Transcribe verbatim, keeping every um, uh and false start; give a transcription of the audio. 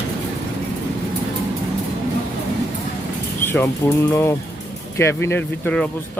সম্পূর্ণ ক্যাবিনের ভিতরের অবস্থা।